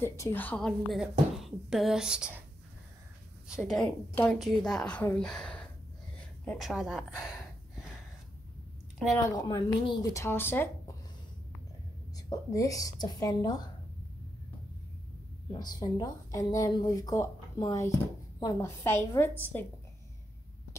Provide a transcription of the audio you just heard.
It too hard and then it burst. So don't do that at home. Don't try that. And then I got my mini guitar set. So got this, it's a Fender. Nice Fender. And then we've got one of my favorites, the